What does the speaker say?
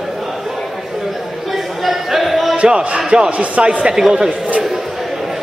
Josh, he's sidestepping all the time.